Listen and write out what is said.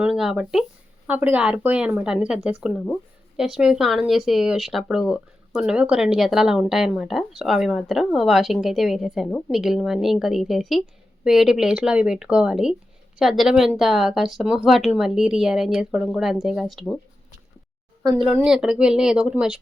కాబట్టి అప్పుడు ఆరిపోయాయి అనమాట. అన్నీ సర్దేసుకున్నాము. జస్ట్ మేము స్నానం చేసి వచ్చినప్పుడు ఉన్నవి ఒక 2 జతలు అలా ఉంటాయన్నమాట. సో అవి మాత్రం వాషింగ్కి అయితే వేసేసాను. మిగిలినవన్నీ ఇంకా తీసేసి వేడి ప్లేస్లో అవి పెట్టుకోవాలి. సర్దడం ఎంత కష్టమో వాటిని మళ్ళీ రీఅరేంజ్ చేసుకోవడం కూడా అంతే కష్టము. అందులో నేను ఎక్కడికి వెళ్ళినా ఏదో ఒకటి.